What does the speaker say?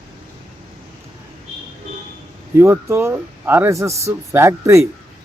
ಇವತ್ತು RSS factory.